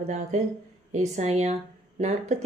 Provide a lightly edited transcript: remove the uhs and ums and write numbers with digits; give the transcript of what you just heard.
ஏசாயா 40.